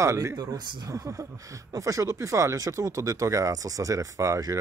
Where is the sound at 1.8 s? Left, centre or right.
Right.